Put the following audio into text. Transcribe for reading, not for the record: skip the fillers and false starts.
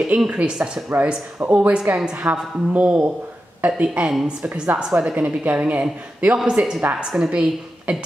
Increased setup rows are always going to have more at the ends because that's where they're going to be going in. The opposite to that is going to be a